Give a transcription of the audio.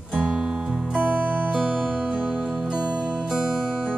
(no speech)